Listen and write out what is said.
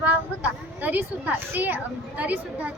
होता, तरीसुद्धा.